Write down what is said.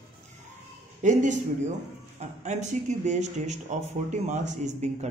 In this video, a MCQ based test of 40 marks is being conducted.